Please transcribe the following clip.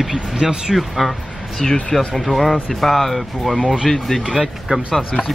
Et puis bien sûr, hein, si je suis à Santorin, c'est pas pour manger des Grecs comme ça, c'est aussi